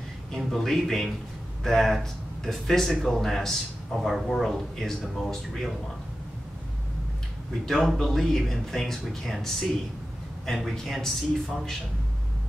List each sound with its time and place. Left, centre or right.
0.3 s a man's voice: centre
7.6 s a man's voice: centre